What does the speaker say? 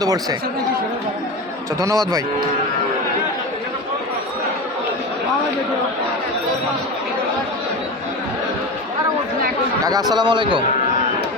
পড়ছে। আচ্ছা, ধন্যবাদ ভাই। কাকা আসসালামু আলাইকুম।